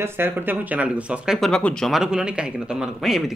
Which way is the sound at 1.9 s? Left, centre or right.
Centre.